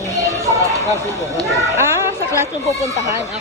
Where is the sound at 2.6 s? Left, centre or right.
Left.